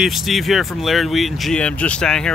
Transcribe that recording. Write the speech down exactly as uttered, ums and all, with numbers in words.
Steve here from Laird Wheaton G M, just standing here.